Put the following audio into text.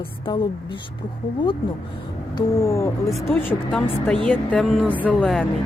Стало більш прохолодно, то листочок там стає темно-зелений.